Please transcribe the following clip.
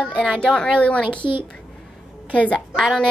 And I don't really want to keep because I don't know.